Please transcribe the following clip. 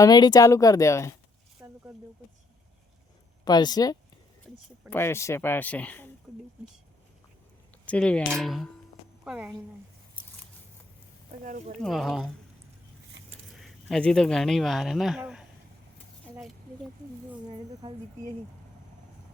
Comedy ચાલુ કર દે હવે. ચાલુ કરી દેવું પછી. પડશે. પડશે. પડશે, પડશે. ચાલુ કરી દેવું પડશે. ચેલી વેણી? કોઈ વેણી નહીં. પગાર ઉપર. ઓહો, હજી તો ઘણી વાર હે ને. જો વેણી તો ખાલી દીપી હી.